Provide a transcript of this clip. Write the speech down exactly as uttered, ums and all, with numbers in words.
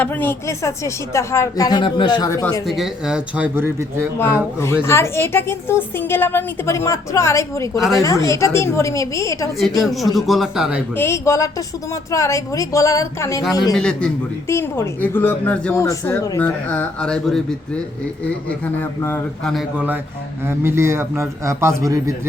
তারপর নেকলেস আছে, সীতাহার, কানের এখানে আপনার দুল আর সাড়ে পাঁচ finger থেকে আহ, ছয় ভরির ভিতরে আহ, ওয়াও। হয়ে যাবে। আর এটা কিন্তু সিঙ্গেল আমরা নিতে পারি মাত্র আড়াই ভরি করে, তাই না? আড়াই ভরি, আড়াই ভরি। এটা তিন ভরি মেবি, এটা হচ্ছে তিন ভরি। এটা শুধু গলাটা আড়াই ভরি। এই গলারটা শুধুমাত্র আড়াই ভরি, গলার আর কানের মিলে কানের মিলে তিন ভরি। তিন ভরি। এগুলো আপনার যেমন আছে খুব সুন্দর। আপনার আহ, আড়াই ভরির ভিতরে, এ- এ- এখানে আপনার কানে গলায় আহ, মিলিয়ে আপনার আহ, পাঁচ ভরির ভিতরে।